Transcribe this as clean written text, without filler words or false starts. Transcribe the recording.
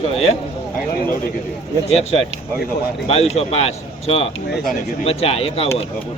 61, 2205, 6, 50, 51.